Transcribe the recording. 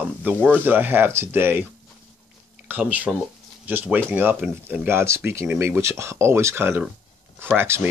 The word that I have today comes from just waking up and God speaking to me, which always kind of cracks me.